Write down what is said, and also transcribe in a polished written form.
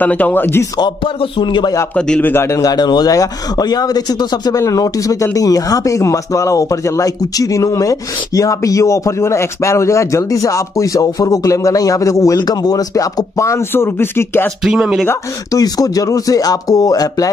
बताना चाहूंगा, जिस ऑफर को सुन के भाई आपका दिल भी गार्डन गार्डन हो जाएगा। और यहाँ पे देख सकते हो सबसे पहले नोटिस पे चलते हैं, यहाँ पे एक मस्त वाला ऑफर चल रहा है, कुछ ही दिनों में यहाँ पे ये ऑफर जो है ना एक्सपायर हो जाएगा। जल्दी से आपको इस ऑफर को क्लेम करना है। यहाँ पे देखो welcome bonus पे आपको 500 रुपीज की कैश फ्री में मिलेगा, तो इसको जरूर से आपको अप्लाई।